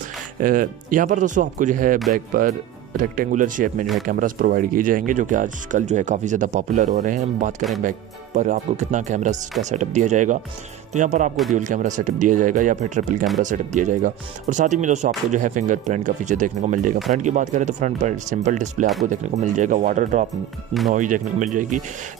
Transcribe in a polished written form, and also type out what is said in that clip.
यहाँ पर दोस्तों आपको जो है बैक पर रेक्टेंगुलर शेप में जो है कैमरास प्रोवाइड किए जाएंगे, जो कि आजकल जो है काफ़ी ज़्यादा पॉपुलर हो रहे हैं। बात करें बैक पर आपको कितना कैमरा का सेटअप दिया जाएगा, तो यहाँ पर आपको dual camera setup दिया जाएगा या फिर triple camera setup दिया जाएगा। और साथ ही में दोस्तों आपको जो है फिंगरप्रिंट का फीचर देखने को मिल जाएगा। फ्रंट की बात करें तो फ्रंट पर सिंपल डिस्प्ले आपको देखने को मिल जाएगा, water drop noise देखने को मिल जाएगी।